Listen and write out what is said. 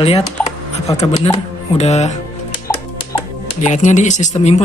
Lihat apakah benar udah, lihatnya di sistem info.